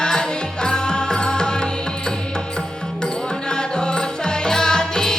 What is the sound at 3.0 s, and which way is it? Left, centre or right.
Music, left.